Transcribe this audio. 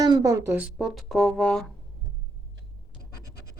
Symbol to jest podkowa.